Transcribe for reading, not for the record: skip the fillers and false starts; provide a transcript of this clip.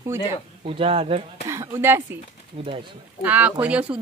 પૂજા. પૂજા, આગળ. ઉદાસી. ઉદાસી. આ આખો દિવસ.